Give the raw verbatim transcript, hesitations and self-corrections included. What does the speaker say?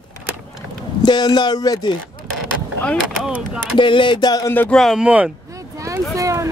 They are not ready. Oh, oh God. They lay down on the ground, man. They're dancing.